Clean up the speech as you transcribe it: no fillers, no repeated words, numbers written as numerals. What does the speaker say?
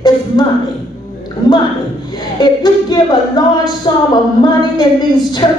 Is money. Money. If you give a large sum of money in these churches,